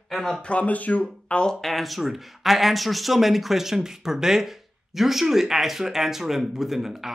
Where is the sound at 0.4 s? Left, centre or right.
Left.